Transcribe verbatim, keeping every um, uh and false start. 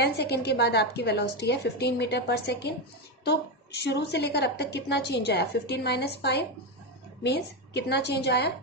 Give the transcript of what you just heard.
Ten second के बाद आपकी वेलोसिटी है fifteen metre पर सेकेंड। तो शुरू से लेकर अब तक कितना चेंज आया? Fifteen minus five means कितना चेंज आया?